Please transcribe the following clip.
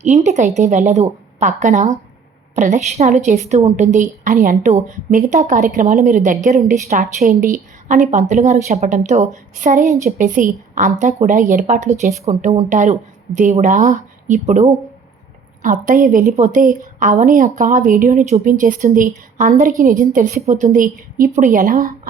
ఇంటికైతే వెళ్ళదు, పక్కన ప్రదక్షిణాలు చేస్తూ ఉంటుంది అని అంటూ మిగతా కార్యక్రమాలు మీరు దగ్గరుండి స్టార్ట్ చేయండి అని పంతులు గారు చెప్పడంతో సరే అని చెప్పేసి అంతా కూడా ఏర్పాట్లు చేసుకుంటూ ఉంటారు. దేవుడా, ఇప్పుడు అత్తయ్య వెళ్ళిపోతే అవని అక్క ఆ వీడియోని చూపించేస్తుంది, అందరికీ నిజం తెలిసిపోతుంది, ఇప్పుడు ఎలా?